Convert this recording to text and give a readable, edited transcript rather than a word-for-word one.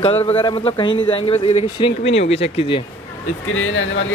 Colour वगैरह मतलब कहीं नहीं जाएंगे। बस ये देखिए श्रिंक भी नहीं होगी, चेक कीजिए। इसकी रेंज रहने वाली।